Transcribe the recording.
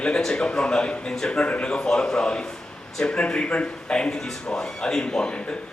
రెగ్యులర్గా చెకప్లో ఉండాలి, నేను చెప్పినట్టు రెగ్యులర్గా ఫాలోఅప్ రావాలి, చెప్పిన ట్రీట్మెంట్ టైంకి తీసుకోవాలి, అది ఇంపార్టెంట్.